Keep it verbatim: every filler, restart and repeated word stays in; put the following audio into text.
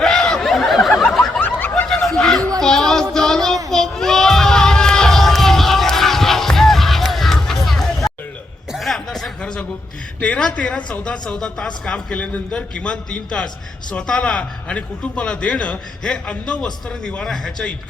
Pass झालो पप्पा. अरे आमदार साहेब, खरं सांगू, तेरा तेरा चौदा चौदा तास काम केल्यानंतर किमान तीन तास स्वतःला आणि कुटुंबाला देणं हे अन्न, वस्त्र, निवारा ह्याच्या इतकं.